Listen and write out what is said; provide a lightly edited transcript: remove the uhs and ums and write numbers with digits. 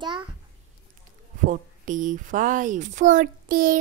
45. 40.